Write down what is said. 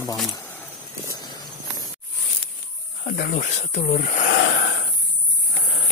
Bang. Ada lur, satu lur.